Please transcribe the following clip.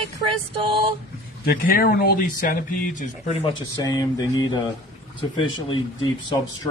Crystal. The care on all these centipedes is pretty much the same. They need a sufficiently deep substrate.